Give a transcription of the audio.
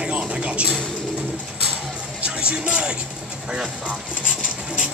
Hang on, I got you. Changing mag! I got stopped.